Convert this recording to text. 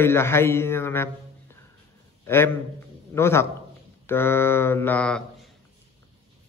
Là hay nha anh em. Em nói thật là.